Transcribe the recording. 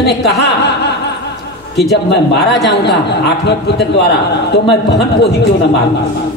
ने कहा कि जब मैं मारा जाऊंगा आठवें पुत्र द्वारा तो मैं बहन को ही क्यों न मारूं।